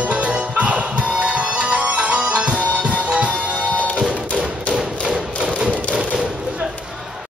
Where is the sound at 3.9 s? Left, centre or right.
Right.